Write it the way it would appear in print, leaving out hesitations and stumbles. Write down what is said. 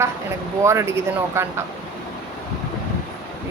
எனக்கு போர் அடிக்குதுன்னு உக்காந்துட்டான்.